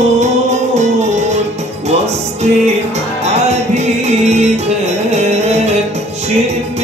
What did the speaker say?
وسط عبيدك شيء.